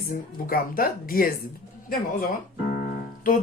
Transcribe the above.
Bizim bu gamda diyezdi. Değil mi? O zaman do.